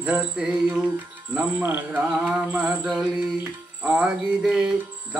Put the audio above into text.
ವಿವಿಧತೆಯು ನಮ್ಮ ಗ್ರಾಮದಲ್ಲಿ ಆಗಿದೆ.